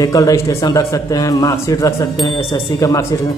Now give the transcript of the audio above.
Vehicle registration रख सकते हैं, मार्कशीट रख सकते हैं, SSC का मार्कशीट।